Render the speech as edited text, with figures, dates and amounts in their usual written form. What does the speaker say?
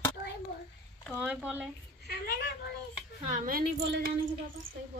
तोय बोले। हमें ना बोले। हाँ, मैं नहीं बोले जाने की बाबा, तो।